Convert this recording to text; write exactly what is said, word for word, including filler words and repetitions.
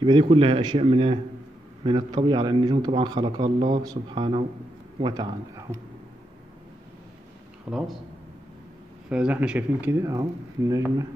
يبقى دي كلها أشياء من إيه؟ من الطبيعة، لأن النجوم طبعا خلقها الله سبحانه وتعالى أهو. خلاص، فزي إحنا شايفين كده أهو النجمة.